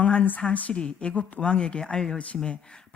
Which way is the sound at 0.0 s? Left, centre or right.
Left.